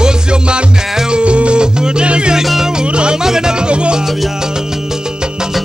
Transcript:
Ozioma nẹ o. Amaghe na bi gbogbo.